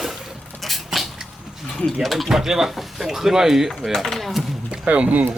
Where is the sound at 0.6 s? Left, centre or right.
Centre.